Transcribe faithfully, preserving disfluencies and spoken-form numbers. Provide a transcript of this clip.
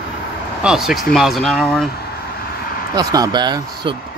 Oh, sixty miles an hour. That's not bad. So.